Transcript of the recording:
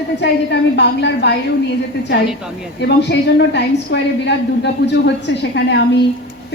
যেতে চাই, যেটা আমি বাংলার বাইরেও নিয়ে যেতে চাই, এবং সেই জন্য টাইমস স্কোয়ারে বিরাট দুর্গাপুজো হচ্ছে, সেখানে আমি।